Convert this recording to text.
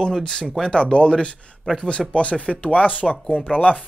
Torno de 50 dólares para que você possa efetuar sua compra lá.